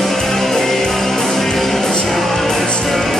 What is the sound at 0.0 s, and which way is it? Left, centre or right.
Music, centre.